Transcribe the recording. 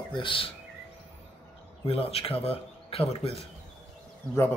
This wheelarch cover covered with rubber